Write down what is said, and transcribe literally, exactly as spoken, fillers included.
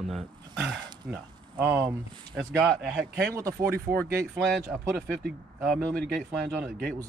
On that. No. Um, it's got, it came with a forty-four gate flange. I put a fifty uh, millimeter gate flange on it. The gate was